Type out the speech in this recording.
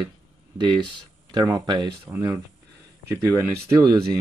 This thermal paste on your GPU and you're still using.